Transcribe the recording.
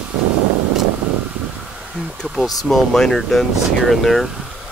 A couple of small minor dents here and there.